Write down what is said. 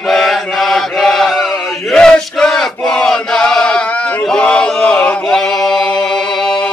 Гаєчка понад головою.